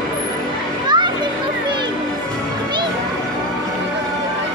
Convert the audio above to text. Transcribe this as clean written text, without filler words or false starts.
Waar is de koffie?